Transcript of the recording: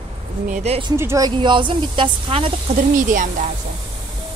Nima edi, shuncha joyga yozdim, bittasi qani deb qidirmaydi ham даже.